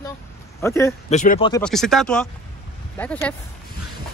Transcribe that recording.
Non. Ok, mais je vais les porter parce que c'était à toi. D'accord, chef.